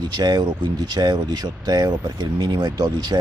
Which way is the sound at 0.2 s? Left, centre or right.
Right.